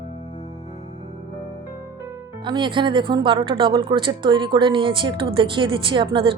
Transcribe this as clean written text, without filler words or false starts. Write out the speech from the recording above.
আমি এখানে দেখুন 12টা ডবল ক্রোচেট তৈরি করে নিয়েছি, একটু দেখিয়ে দিচ্ছি আপনাদের।